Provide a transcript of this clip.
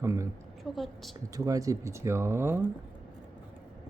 그러면 초가집. 그 초가집이죠.